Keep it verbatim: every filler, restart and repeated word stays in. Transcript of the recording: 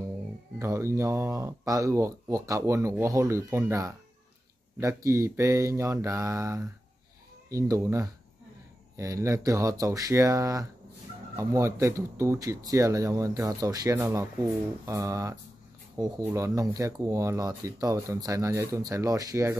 Rồi nhỏ ba ư 我搞我我好旅碰的，đã kỳ bê nhon đà Indo nè, lên từ họ tàu xe, họ mua tới tụ tu chỉ chia là do mình từ họ tàu xe nó là cu à hồ hồ là nông thế cu là thì to và tuần sai nó giấy tuần sai lo xe.